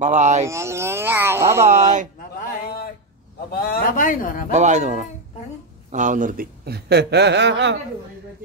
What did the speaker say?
Bye bye bye bye bye എന്ന് പറ. ആ, നിർത്തി.